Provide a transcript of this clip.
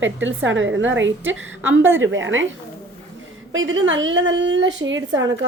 Petals ആണ് വരുന്നത്. Rate 50 രൂപയാണേ. അപ്പോൾ ഇതിൽ നല്ല നല്ല ഷെയ്ഡ്സ് ആണ്.